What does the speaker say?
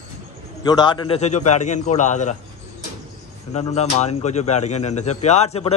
ये उड़ा डंडे से जो बैठ गए इनको उड़ा जरा, डंडा डंडा मार इनको जो बैठ गए डंडे से, प्यार से बड़े।